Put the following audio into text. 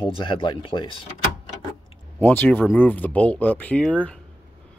Holds the headlight in place. Once you've removed the bolt up here,